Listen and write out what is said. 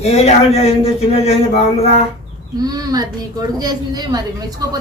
ఏ చేసింది? చిన్న చేసింది బాగుందిగా. మరి నీ కొడుకు చేసింది మరి మెచ్చుకోకపోతే.